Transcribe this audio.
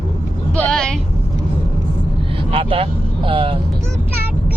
Bye. आता.